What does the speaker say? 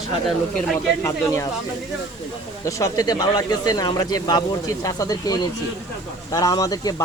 হাজার লোকের মতো খাদ্য নিয়ে আসছে। তো সবচেয়ে ভালো লাগতেছে না, আমরা যে বাবুর্চি চাচাদেরকে এনেছি, তারা আমাদেরকে।